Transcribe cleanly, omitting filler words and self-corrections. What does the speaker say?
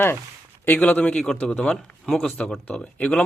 হ্যাঁ, এগুলো তুমি কি করতে হবে, তোমার মুখস্থ করতে হবে। এগুলো।